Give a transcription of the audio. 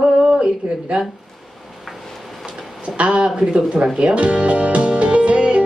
이렇게 됩니다. 아, 그리도부터 갈게요. 셋.